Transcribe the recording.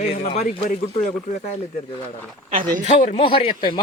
बारीक बारीक गुटुळ्या गुटुळ्या काय आले त्या झाडाला? अरे मोहर येतोय.